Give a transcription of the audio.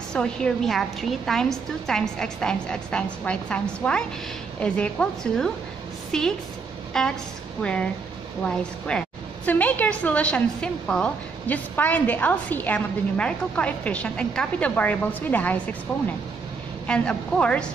So here we have 3 times 2 times x times x times y times y is equal to 6x squared y squared. To make your solution simple, just find the LCM of the numerical coefficient and copy the variables with the highest exponent. And of course,